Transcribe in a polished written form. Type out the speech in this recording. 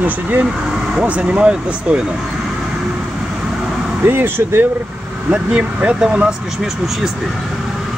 Сегодняшний день он занимает достойно. И шедевр над ним — это у нас кишмиш лучистый.